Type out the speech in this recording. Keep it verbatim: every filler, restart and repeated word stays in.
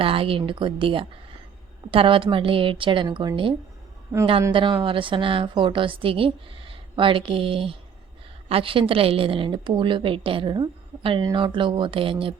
ఆగిండు కొద్దిగా. తర్వాత మళ్ళీ ఏడ్చాడు అనుకోండి. ఇంకా అందరం వరుసన ఫొటోస్ దిగి వాడికి అక్షింతలు వేయలేదులేండి, పూలు పెట్టారు, వాళ్ళ నోట్లో పోతాయి అని చెప్పి.